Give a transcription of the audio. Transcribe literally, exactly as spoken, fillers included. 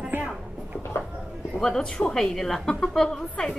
我都黢黑的了，我都晒的。